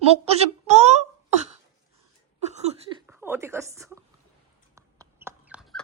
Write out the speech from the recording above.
먹고 싶어? 먹고 싶어. 어디 갔어?